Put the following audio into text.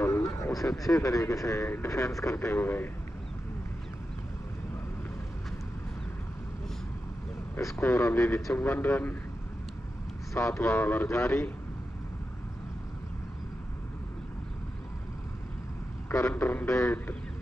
उसे अच्छे तरीके से डिफेंस करते हुए। स्कोर अभी भी 54 रन, 7वां ओवर जारी। Current run rate.